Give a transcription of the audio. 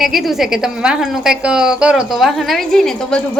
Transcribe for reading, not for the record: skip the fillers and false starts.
કીધું છે કે તમે વાહનનું કંઈક કરો તો વાહન આવી જાય ને તો બધું.